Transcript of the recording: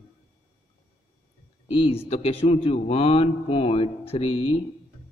Is, તો કે શું થયું? 1.3.